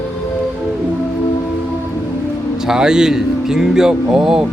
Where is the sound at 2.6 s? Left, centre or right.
Centre.